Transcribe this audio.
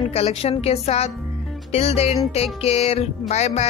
Collection के साथ। Till then take care, bye bye.